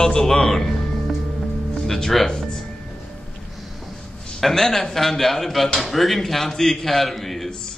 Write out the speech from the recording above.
Felt alone and adrift. And then I found out about the Bergen County Academies.